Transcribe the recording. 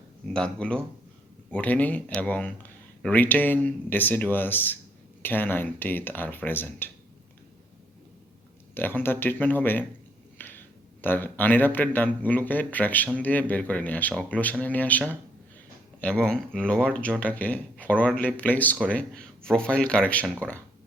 দাঁতগুলো ওঠেনি এবং retained deciduous canine teeth are present. তো এখন তার ট্রিটমেন্ট হবে তার আনইরাপ্টেড দাঁতগুলোকে ট্র্যাকশন দিয়ে বের করে নিয়ে আসা, অক্লুশনে নিয়ে আসা এবং লোয়ার জটাকে ফরওয়ার্ডলি প্লেস করে প্রোফাইল কারেকশন করা।